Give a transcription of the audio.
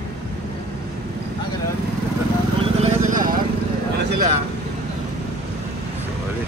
Ah, ganun. Wala talaga sila, ha? Wala sila. Solid.